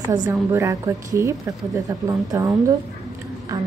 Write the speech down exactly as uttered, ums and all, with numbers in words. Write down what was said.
Fazer um buraco aqui pra poder tá plantando a